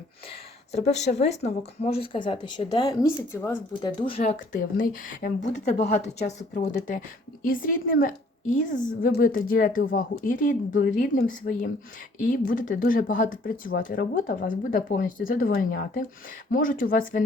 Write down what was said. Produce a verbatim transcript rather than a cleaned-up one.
Зробивши висновок, можу сказати, що де місяць у вас буде дуже активний, будете багато часу проводити і з рідними, і ви будете вділяти увагу і рідним своїм, і будете дуже багато працювати. Робота вас буде повністю задовольняти. Можуть у вас